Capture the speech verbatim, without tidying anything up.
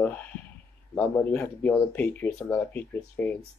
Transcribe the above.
My money would have to be on the Patriots. I'm not a Patriots fan.